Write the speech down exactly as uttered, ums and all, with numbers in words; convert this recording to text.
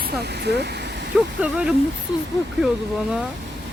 Sattı. Çok da böyle mutsuz bakıyordu bana.